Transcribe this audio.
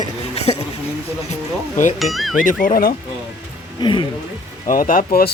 Siguro semento lang puro. Pwede puro, no? Oo. Oh, tapos.